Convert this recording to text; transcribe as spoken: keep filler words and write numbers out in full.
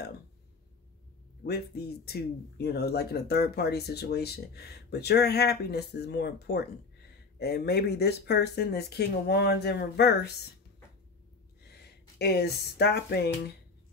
With these two, you know, like in a third party situation. But your happiness is more important. And maybe this person, this King of Wands in reverse, is stopping.